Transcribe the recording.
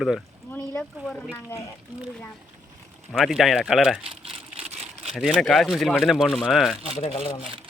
3 கிலோக்கு போடுறோம் நாங்கள் 100 கிராம். மாற்றிட்டாங்கடா கலரை. அது என்ன காஷ்மீர் சில்லி மட்டும்தான் போடணுமா? அப்போ தான் கலர் நல்லா இருக்கும்.